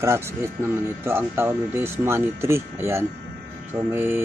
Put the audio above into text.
Scratch it naman ito. Ang tawag dito is money tree. Ayan. So may